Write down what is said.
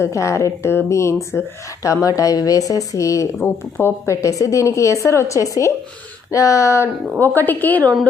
Carrot, beans, టమాటా ఇవి వేసేసి ఉప్పు పోపు పెట్టేసి దీనికి ఎసరు వచ్చేసి 1కి 2.